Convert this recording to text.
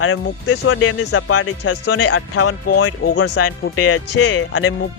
અને મુક્તેશ્વર ડેમની સપાટી 658.59 ફૂટે છે. અને.